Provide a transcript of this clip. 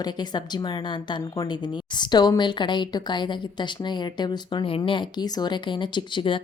ಸೋರೆಕಾಯಿ ಸಬ್ಜಿ ಮಾಡೋಣ ಅಂತ ಅನ್ಕೊಂಡಿದ್ದೀನಿ. ಸ್ಟವ್ ಮೇಲೆ ಕಡಾಯಿ ಇಟ್ಟು ಕಾಯ್ದಾಗಿದ ತಕ್ಷಣ 2 ಟೇಬಲ್ ಸ್ಪೂನ್ ಎಣ್ಣೆ ಹಾಕಿ ಸೋರೆಕಾಯಿನ ಚಿಕ್ಕ ಚಿಕ್ಕದಾಗಿ.